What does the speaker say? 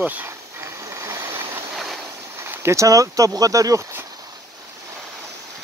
Var. Geçen hafta bu kadar yoktu.